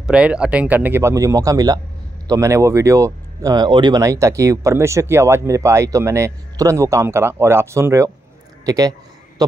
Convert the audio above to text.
Prayer attend करने के बाद मुझे मौका मिला तो मैंने वो वीडियो ऑडियो बनाई ताकि परमेश्वर की आवाज़ मेरे पास आई, तो मैंने तुरंत वो काम करा और आप सुन रहे हो, ठीक है। तो।